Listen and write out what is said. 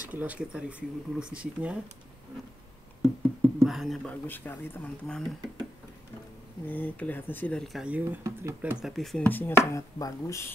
Sekilas kita review dulu fisiknya. Bahannya bagus sekali teman-teman. Ini kelihatan sih dari kayu triplek, tapi finishingnya sangat bagus.